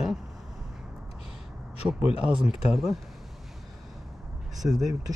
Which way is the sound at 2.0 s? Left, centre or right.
Centre.